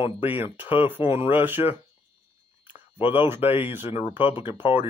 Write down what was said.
Being tough on Russia. Well, those days in the Republican Party